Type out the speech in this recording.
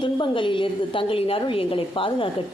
துன்பங்களிலிருந்து தங்களின் அருள் எங்களை பாதுகாக்கட்டும்.